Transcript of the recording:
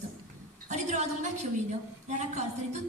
Ho ritrovato un vecchio video, la raccolta di tutti.